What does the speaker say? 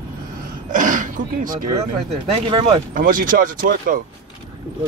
Cookie scared right there. Thank you very much. How much you charge a twerk though?